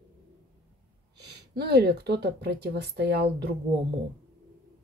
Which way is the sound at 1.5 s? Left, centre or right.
Right.